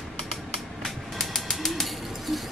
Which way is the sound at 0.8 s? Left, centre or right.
Centre.